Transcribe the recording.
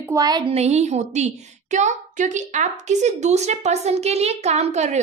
Required नहीं होती। क्यों? क्योंकि आप किसी दूसरे पर्सन के लिए काम कर रहे हो।